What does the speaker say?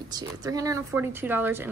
$342.